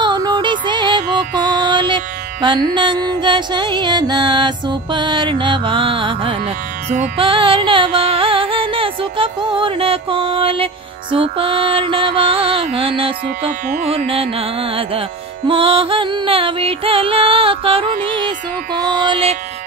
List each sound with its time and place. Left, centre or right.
0.0 s music: centre